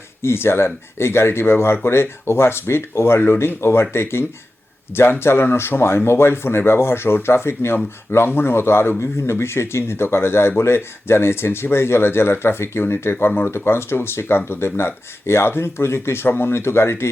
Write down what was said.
ই চালান। এই গাড়িটি ব্যবহার করে overspeed, overloading, overtaking, যান চালানোর সময় মোবাইল ফোনের ব্যবহার সহ ট্রাফিক নিয়ম লঙ্ঘনের মতো আরও বিভিন্ন বিষয়ে চিহ্নিত করা যায় বলে জানিয়েছেন সিপাহীজলা জেলা ট্রাফিক ইউনিটের কর্মরত কনস্টেবল শ্রীকান্ত দেবনাথ। এই আধুনিক প্রযুক্তির সমন্বিত গাড়িটি।